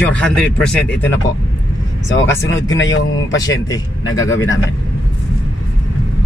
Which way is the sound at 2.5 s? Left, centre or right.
Left.